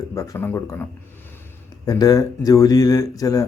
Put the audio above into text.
ഭക്ഷണം കൊടുക്കണം. എന്റെ ജോലിയിൽ ചില